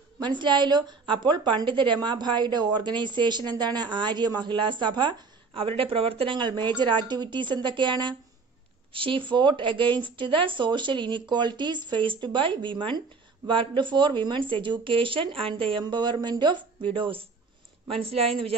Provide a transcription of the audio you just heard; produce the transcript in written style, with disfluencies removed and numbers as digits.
മനസ്സിലായല്ലോ? അപ്പോൾ പണ്ഡിത രമാഭായിയുടെ ഓർഗനൈസേഷൻ എന്താണ്? ആര്യ മഹിളാ സഭ. അവരുടെ പ്രവർത്തനങ്ങൾ, മേജർ ആക്ടിവിറ്റീസ് എന്തൊക്കെയാണ്? She fought against the social inequalities faced by women, worked for women's education and the empowerment of widows. മനസ്സിലായെന്ന്.